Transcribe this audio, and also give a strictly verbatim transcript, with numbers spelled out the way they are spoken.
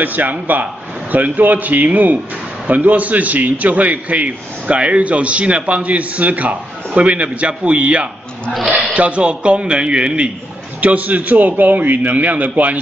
想法，很多题目，很多事情就会可以改一种新的方式去思考，会变得比较不一样，叫做功能原理，就是做功与能量的关系。